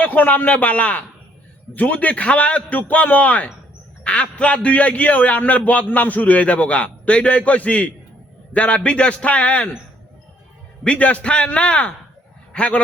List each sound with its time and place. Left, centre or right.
0.0 s a man's voice: left
10.8 s a man's voice: left